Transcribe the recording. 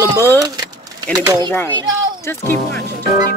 Bug and it go wrong. Just keep watching. Just keep.